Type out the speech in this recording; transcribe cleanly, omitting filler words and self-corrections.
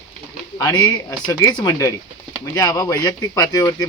आणि सगळीच मंडळी म्हणजे आबा वैयक्तिक पातळीवरती.